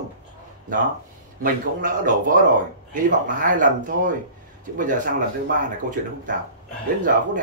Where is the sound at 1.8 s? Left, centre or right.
Right.